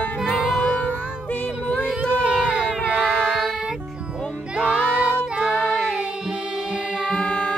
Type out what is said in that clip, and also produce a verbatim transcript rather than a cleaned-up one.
Nou die moeite werd, omdat hy leef.